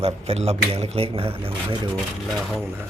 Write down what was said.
แบบเป็นระเบียงเล็กๆนะฮะเดี๋ยวผมให้ดูหน้าห้องนะฮะ